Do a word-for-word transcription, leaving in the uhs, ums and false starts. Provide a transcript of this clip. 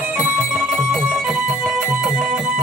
(no speech)